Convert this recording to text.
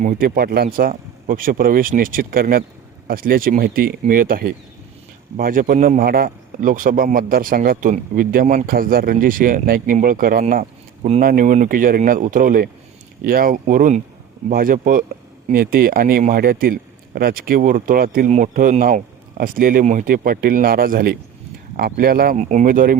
मोहिते पाटलांचा पक्षप्रवेश निश्चित करण्यात असल्याची माहिती मिळत आहे. भाजपनं माढा लोकसभा मतदारसंघातून विद्यमान खासदार रणजितसिंह नाईक निंबाळकरांना पुन्हा निवडणुकीच्या रिंगणात उतरवले. यावरून भाजप नेते आणि माढ्यातील राजकीय वर्तुळातील मोठं नाव असलेले मोहिते पाटील नाराज झाले. आपल्याला उमेदवारी.